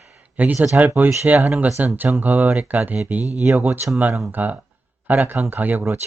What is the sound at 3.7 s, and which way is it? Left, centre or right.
Speech, centre.